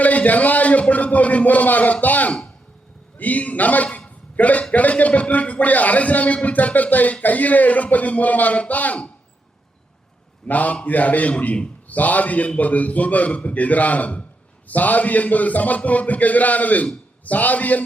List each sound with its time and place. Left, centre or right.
0.0 s a man's voice: left
3.9 s a sound: left
4.7 s a man's voice: left
10.4 s a man's voice: left